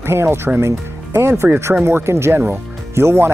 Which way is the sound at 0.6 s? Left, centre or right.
Right.